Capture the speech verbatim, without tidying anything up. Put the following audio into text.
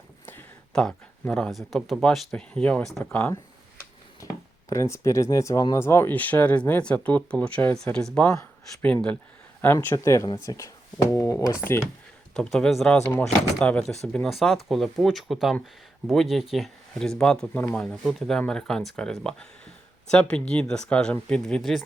Так, наразі. Тобто, бачите, є ось така. В принципі, різницю вам назвав. І ще різниця тут, виходить, різьба, шпіндель М чотирнадцять у ось цій. Тобто ви зразу можете ставити собі насадку, липучку, там будь-які, різьба тут нормальна. Тут іде американська різьба. Ця підійде, скажімо, під відріз.